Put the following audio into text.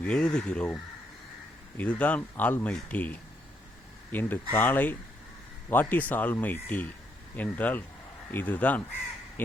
எழுதுகிறோம். இதுதான் ஆல்மைட்டி என்று காலை what is almighty என்றால் இதுதான்.